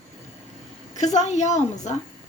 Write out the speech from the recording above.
Kızan yağımıza